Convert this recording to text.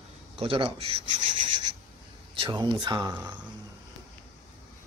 꺼져라. 정상.